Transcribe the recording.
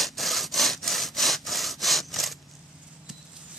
(no speech)